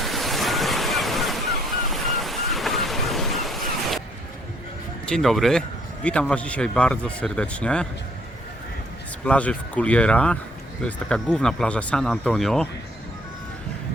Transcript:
Dzień dobry, witam Was dzisiaj bardzo serdecznie z plaży w Cullera. To jest taka główna plaża San Antonio.